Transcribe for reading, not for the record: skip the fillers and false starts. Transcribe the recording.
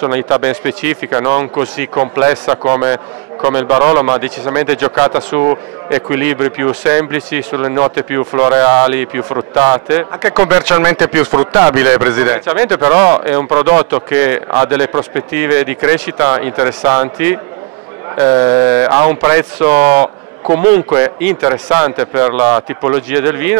Personalità ben specifica, non così complessa come il Barolo, ma decisamente giocata su equilibri più semplici, sulle note più floreali, più fruttate. Anche commercialmente più sfruttabile, Presidente. Commercialmente però è un prodotto che ha delle prospettive di crescita interessanti, ha un prezzo comunque interessante per la tipologia del vino.